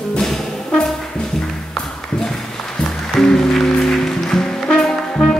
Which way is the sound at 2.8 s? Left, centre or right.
Centre.